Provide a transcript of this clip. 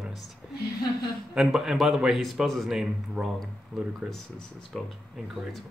And by the way, he spells his name wrong. Ludacris is spelled incorrect.